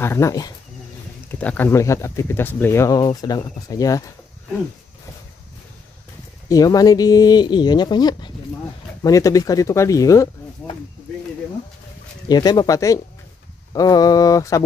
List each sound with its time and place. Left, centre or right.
0.0 s speech: centre
6.5 s speech: centre
12.3 s speech: centre